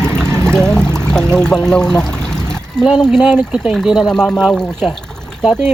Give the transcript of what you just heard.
And then, banlaw-banlaw na. Mula nung ginamit ko ito, hindi na namamaho siya. Dati.